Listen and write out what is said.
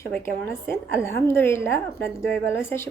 সবাই কেমন আছেন? আলহামদুলিল্লাহ, আপনাদের দোয়ায় ভালো আছে। আশা।